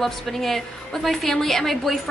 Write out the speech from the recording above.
Love spending it with my family and my boyfriend.